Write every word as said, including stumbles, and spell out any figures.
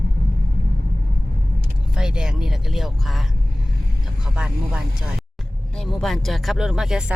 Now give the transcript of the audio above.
ไฟแดงนี่แล้วก็เลี้ยวขวา กับเข้าบ้านหมู่บ้านจอย ในหมู่บ้านจอยขับรถมาแค่